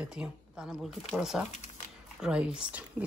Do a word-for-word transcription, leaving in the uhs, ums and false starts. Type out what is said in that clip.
लेती हूँ, बताना भूल के थोड़ा सा ड्राई ईस्ट।